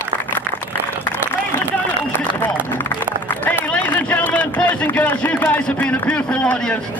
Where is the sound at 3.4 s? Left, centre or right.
Centre.